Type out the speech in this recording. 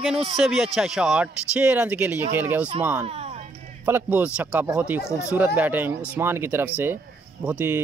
लेकिन उससे भी अच्छा शॉट 6 रन के लिए खेल गए उस्मान। फलकबोस छक्का, बहुत ही खूबसूरत बैटिंग उस्मान की तरफ से, बहुत ही।